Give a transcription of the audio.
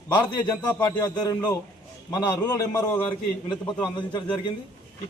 Bharatiya Janata party ఆధ్వర్యంలో మన rural MRO గారికి వినతిపత్రం అందించడం జరిగింది.